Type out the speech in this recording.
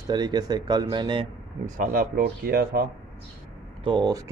तरीके से कल मैंने मिसाला अपलोड किया था तो उसके।